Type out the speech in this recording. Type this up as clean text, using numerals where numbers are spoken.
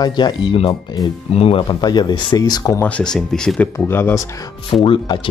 Y una muy buena pantalla de 6,67 pulgadas Full